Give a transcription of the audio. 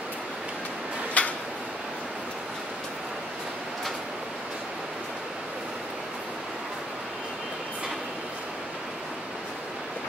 (no speech)